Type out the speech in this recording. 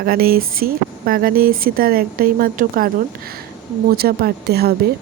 বাগানে এসেছি তার একটাই মাত্র কারণ, মোচা পাড়তে হবে।